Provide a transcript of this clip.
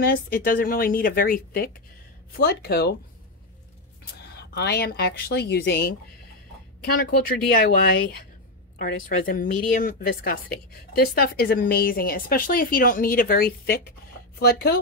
This, it doesn't really need a very thick flood coat. I am actually using Counterculture DIY Artist Resin Medium Viscosity. This stuff is amazing, especially if you don't need a very thick flood coat.